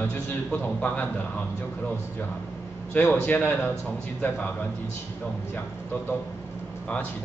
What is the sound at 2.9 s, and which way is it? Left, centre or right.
Speech, left.